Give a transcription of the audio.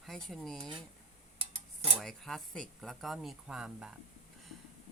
ไพ่ชุดนี้ สวยคลาสสิกแล้วก็มีความแบบ